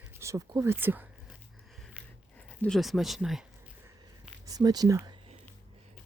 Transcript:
Шовковицю. Дуже смачна. Смачна.